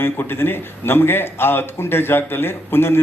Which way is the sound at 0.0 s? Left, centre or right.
Left.